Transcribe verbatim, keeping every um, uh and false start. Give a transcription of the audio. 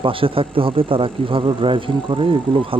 পাশে থাকতে হবে, তারা কিভাবে ড্রাইভিং করে এগুলো ভালো।